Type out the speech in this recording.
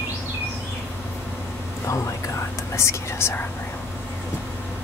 Oh my god, the mosquitoes are unreal.